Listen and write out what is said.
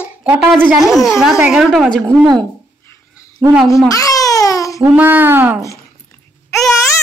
কটা বাজে জানিস? রাত 11টা বাজে। ঘুমো, ঘুমাও, ঘুমাও, ঘুমাও।